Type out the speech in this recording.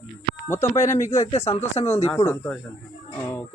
మొత్తం పైన మీకు అయితే సంతోషమే ఉంది ఇప్పుడు. సంతోషం. ఓకే.